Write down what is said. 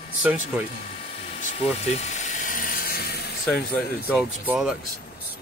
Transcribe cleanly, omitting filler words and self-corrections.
Sounds quite sporty. Sounds like the dog's bollocks.